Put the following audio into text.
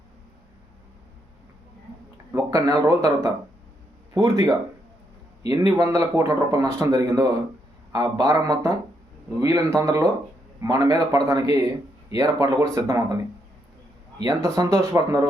ఒక్క నెల రోజుల తర్వాత పూర్తిగా ఎన్ని వందల కోట్ల రూపాయల నష్టం జరిగిందో ఆ భారం మొత్తం వీలైన తొందరలో మన మీద పడటానికి ఏర్పాట్లు కూడా సిద్ధమవుతున్నాయి. ఎంత సంతోషపడుతున్నారో.